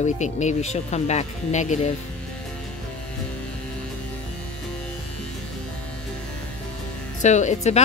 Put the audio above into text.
We think maybe she'll come back negative. So it's about